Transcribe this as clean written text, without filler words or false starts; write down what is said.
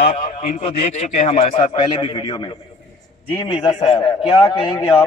आप इनको देख चुके हैं हमारे साथ पहले भी वीडियो में। जी मिर्ज़ा साहब, क्या कहेंगे आप?